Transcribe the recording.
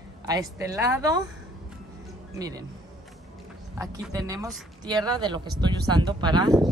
A este lado, miren, aquí tenemos tierra de lo que estoy usando para